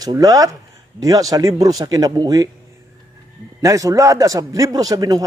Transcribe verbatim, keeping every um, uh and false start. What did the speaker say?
Sulat diha sa libro sa kinabuhi. Naisulat sa libro sa binuhat.